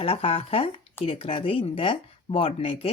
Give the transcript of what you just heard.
அழகாக இருக்கிறது இந்த போட் நெக்கு.